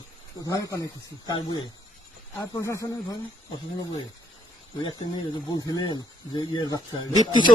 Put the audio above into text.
ভয়ে পালাইতেছি। কার বইয়ে? আর প্রশাসনের ভয়ে। প্রশাসনের বইয়ে। ওই একটা মেয়ে যে বলছিলেন যে ইয়ের বাচ্চা। দীপ্তি।